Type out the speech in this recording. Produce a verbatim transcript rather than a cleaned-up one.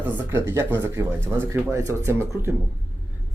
Закрити. Як вони закриваються? Вони закриваються оцим, ми крутимо.